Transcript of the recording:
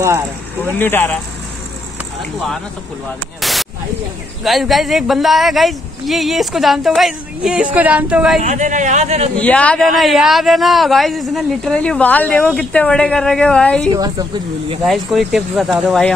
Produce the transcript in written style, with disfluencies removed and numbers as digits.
आ रहा है, फोन नहीं उठा रहा। अरे तू आना, सब खुलवा देंगे। गाइस गाइस एक बंदा आया गाइस, ये इसको जानते हो गाइस, ये इसको जानते हो गाइस, याद है ना, याद है ना, याद है ना, याद है ना गाइस। इसने लिटरली बाल देखो कितने बड़े कर रखे भाई। इसके बाद सब कुछ भूल गया। गाइस कोई टिप्स बता दो भाई।